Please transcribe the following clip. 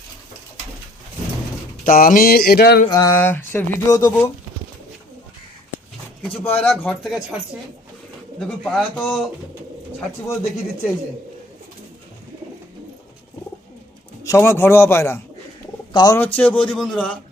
তা আমি এটার সে ভিডিও দেবো। কিছু পায়রা ঘর থেকে ছাড়ছি, দেখুন পায়রা তো ছাড়ছি বলে দেখিয়ে দিচ্ছে, এই যে সব আমার ঘরোয়া পায়রা। কারণ হচ্ছে বৌদি বন্ধুরা,